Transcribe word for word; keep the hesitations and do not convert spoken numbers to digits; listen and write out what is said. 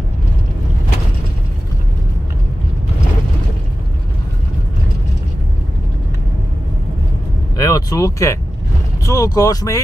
Evo Cuke. Cuko, hoš me.